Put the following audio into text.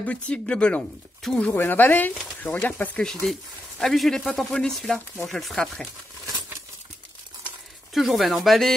Boutique Globleland. Toujours bien emballé. Je regarde parce que j'ai des... Ah oui, je ne l'ai pas tamponné celui-là. Bon, je le ferai après. Toujours bien emballé.